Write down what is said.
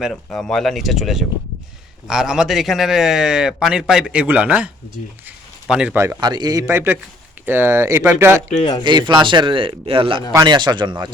ময়লা নিচে চলে যাব। আর আমাদের এখানের পানির পাইপ এগুলা না? জি। পানির পাইপ। আর এই পাইপটা এই ফ্লাশের পানি আসার জন্য।